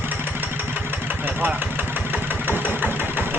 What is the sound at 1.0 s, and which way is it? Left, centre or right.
Vehicle, right.